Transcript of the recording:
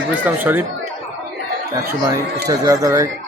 ইসলাম শরীফ, একসময় কুষ্টিয়া জেলা দলের।